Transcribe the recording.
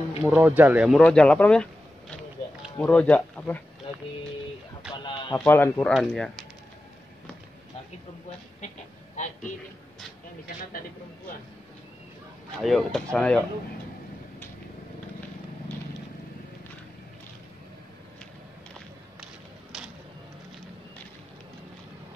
Murojal ya, Murojal apa namanya? Muroja apa? Lagi hafalan. Hafalan Quran ya. Laki perempuan. Laki ini. Yang di sana tadi perempuan. Ayo kita ke sana yuk.